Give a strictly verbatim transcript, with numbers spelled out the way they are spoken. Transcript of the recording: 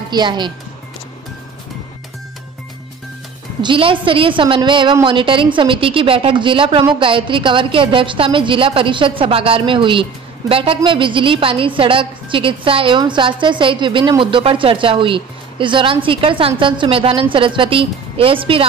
किया है। जिला स्तरीय समन्वय एवं मॉनिटरिंग समिति की बैठक जिला प्रमुख गायत्री कंवर की अध्यक्षता में जिला परिषद सभागार में हुई। बैठक में बिजली, पानी, सड़क, चिकित्सा एवं स्वास्थ्य सहित विभिन्न मुद्दों पर चर्चा हुई। इस दौरान सीकर सांसद सुमेधानंद सरस्वती, एएसपी।